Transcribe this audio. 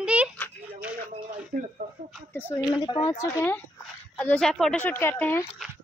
मंदिर, तो सूर्य मंदिर पहुंच चुके हैं। अब दो चार फोटो शूट करते हैं।